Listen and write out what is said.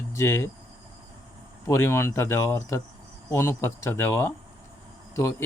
যে পরিমাণটা দেওয়া, অর্থাৎ অনুপাতটা দেওয়া, তো।